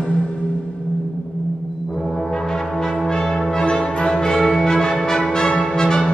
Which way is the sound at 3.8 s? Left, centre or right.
Left.